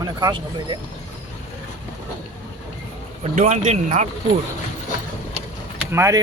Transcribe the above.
મને ખાસ ખબર છે. વઢવાણથી નાગપુર મારે.